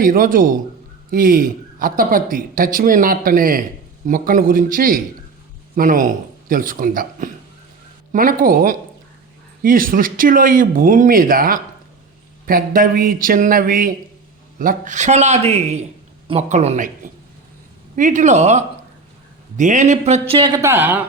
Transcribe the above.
ఈరోజు ఈ అత్తపత్తి touch me not అనే మొక్కను గురించి మనం తెలుసుకుందాం. మనకు ఈ సృష్టిలో ఈ భూమి మీద పెద్దవి చిన్నవి లక్షలాది మొక్కలు ఉన్నాయి. వీటిలో దేని ప్రత్యేకత?